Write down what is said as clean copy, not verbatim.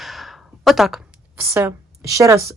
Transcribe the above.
Отак, все. Ще раз.